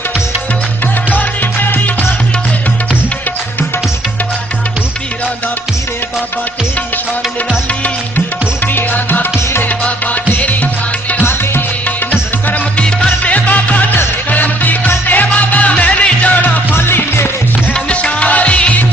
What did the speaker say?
तू पीरां दा पीरे बाबा तेरी शान निराली, तू पीरां दा पीरे बाबा तेरी शान निराली। नजर करम दी कर दे बाबा, नजर करम दी कर दे बाबा, मैं नहीं जाना खाली मेरे शहंशाह।